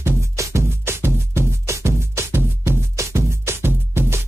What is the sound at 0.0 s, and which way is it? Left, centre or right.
Music, right.